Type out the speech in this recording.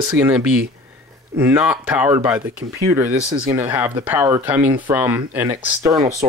This is going to be not powered by the computer. This is going to have the power coming from an external source.